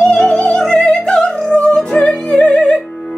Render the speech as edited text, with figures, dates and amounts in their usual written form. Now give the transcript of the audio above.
Короче.